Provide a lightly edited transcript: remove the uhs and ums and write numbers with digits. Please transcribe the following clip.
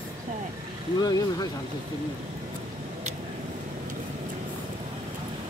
ใช่ เรื่องนี้มันให้30 ชิ้น